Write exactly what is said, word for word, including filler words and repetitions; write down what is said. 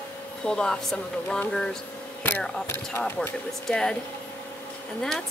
Pulled off some of the longer hair off the top or if it was dead. And that's